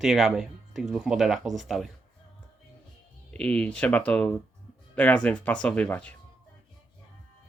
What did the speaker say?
Tej ramy, w tych dwóch modelach pozostałych. I trzeba to razem wpasowywać.